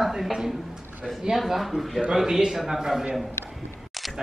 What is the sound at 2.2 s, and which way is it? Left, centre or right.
Speech, centre.